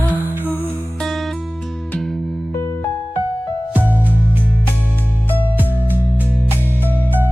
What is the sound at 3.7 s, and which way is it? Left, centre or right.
Music, right.